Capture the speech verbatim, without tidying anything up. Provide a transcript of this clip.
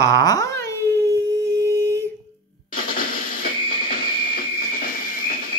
Bye!